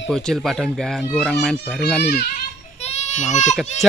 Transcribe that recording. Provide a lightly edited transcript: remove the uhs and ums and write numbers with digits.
Bocil pada ganggu orang main barongan ini. Mau dikejar.